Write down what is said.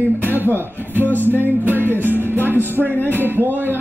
Ever, first name greatest, like a sprained ankle, boy.